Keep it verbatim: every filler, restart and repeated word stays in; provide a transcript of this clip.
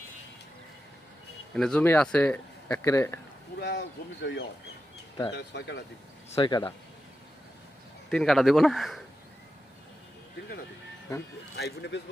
এখানে জমি আছে একেবারে। পুরা জমিটা ইয়ে। তাই? ছয় কাটা দিব। ছয় কাটা, তিন কাটা দিব না? তিন কাটা দিব। হ্যাঁ? আইফোনে বেচবো।